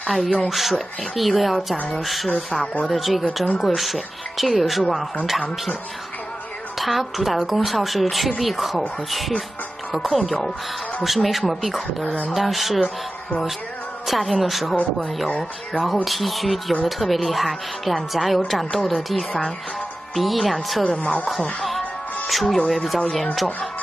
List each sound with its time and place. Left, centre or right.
0.0 s a woman's voice: centre
6.8 s a woman's voice: centre
9.9 s a woman's voice: centre
14.0 s a woman's voice: centre
15.2 s speech: left
15.8 s a woman's voice: centre
21.0 s speech: left
21.4 s speech: centre
22.3 s a woman's voice: centre